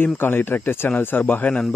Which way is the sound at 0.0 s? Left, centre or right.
Left.